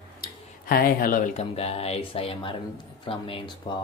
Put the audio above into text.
Hi, hello, welcome guys. I am Arvind from Main Spot.